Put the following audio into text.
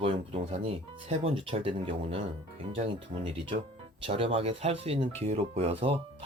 주거용 부동산이 3번 유찰되는 경우는 굉장히 드문 일이죠. 저렴하게 살 수 있는 기회로 보여서.